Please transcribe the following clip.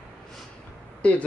It's